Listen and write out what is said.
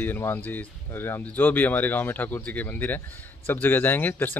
हनुमान जी, राम जी, जो भी हमारे गांव में ठाकुर जी के मंदिर हैं, सब जगह जाएंगे दर्शन।